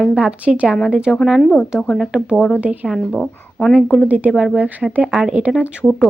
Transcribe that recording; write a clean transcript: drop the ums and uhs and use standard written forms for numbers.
আমি ভাবছি যে আমাদের যখন আনবো তখন একটা বড় দেখে আনবো, অনেকগুলো দিতে পারবো একসাথে। আর এটা না ছোট।